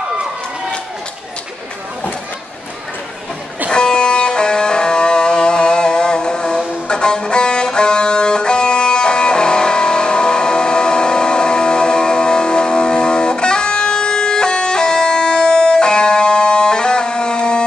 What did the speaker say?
(no speech)